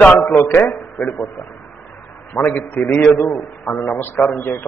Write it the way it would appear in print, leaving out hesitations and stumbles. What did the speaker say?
దాంట్లోకే వెళ్ళిపోతారు. మనకి తెలియదు అని నమస్కారం చేయటం.